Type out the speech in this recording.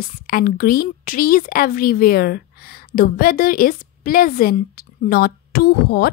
And green trees everywhere. The weather is pleasant, not too hot.